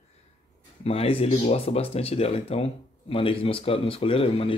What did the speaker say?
Mas ele gosta bastante dela. Então, o manejo dos meus coleiros, o manejo.